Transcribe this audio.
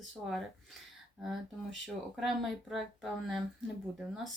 Аксесуари, тому що окремий проект, певне, не буде. У нас.